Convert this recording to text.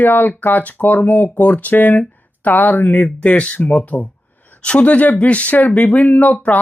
কাজকর্ম করছেন তার নির্দেশ মতো। শুধু যে বিশ্বের বিভিন্ন